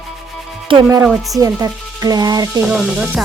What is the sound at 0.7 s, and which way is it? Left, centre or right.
Speech, right.